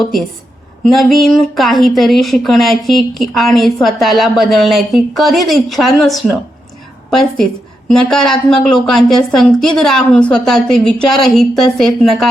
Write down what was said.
34. नवीन काहीतरी शिकण्याची आणि स्वतःला बदलण्याची कधीच इच्छा नसणं. 35. नकारात्मक लोकांच्या संगतीत राहून स्वतःचे विचारही तसेच.